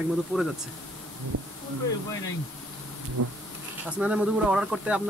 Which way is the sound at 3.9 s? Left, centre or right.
Centre.